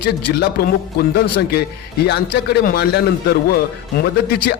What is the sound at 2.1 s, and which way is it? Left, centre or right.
A man's voice, left.